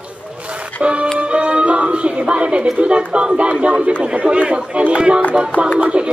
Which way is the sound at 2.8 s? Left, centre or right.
Right.